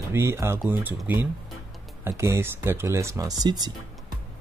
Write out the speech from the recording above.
We are going to win against Guardiola's Man City.